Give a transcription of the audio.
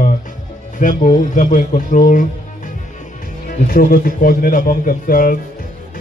Zembo. Zembo in control. They struggle to coordinate among themselves.